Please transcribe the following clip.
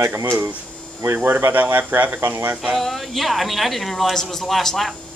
Make a move. Were you worried about that lap traffic on the last lap? Yeah, I mean, I didn't even realize it was the last lap.